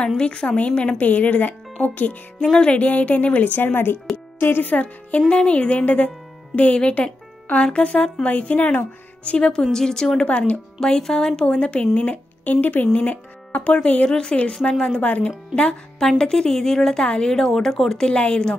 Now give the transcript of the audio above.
1 week സമയം വേണം പേരെഴുതാൻ. Okay, നിങ്ങൾ റെഡിയായിട്ട് എന്നെ വിളിച്ചാൽ മതി. ശരി സാർ, എന്താണ് എഴുതേണ്ടത്? ദേവേട്ടൻ. ആർക്കാ സാർ, വൈഫിനാണോ? ശിവ പുഞ്ചിരിച്ചുകൊണ്ട് പറഞ്ഞു. വൈഫാവാൻ പോകുന്ന പെണ്ണിന്, എന്റെ പെണ്ണിന്. അപ്പോൾ വേറൊരു സെയിൽസ്മാൻ വന്നു പറഞ്ഞു, ഡാ, പണ്ടത്തെ രീതിയിലുള്ള താലിയുടെ ഓർഡർ കൊടുത്തില്ലായിരുന്നോ?